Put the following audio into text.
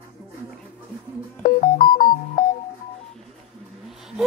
(no speech)